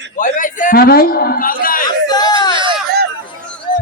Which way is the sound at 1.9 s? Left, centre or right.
Centre.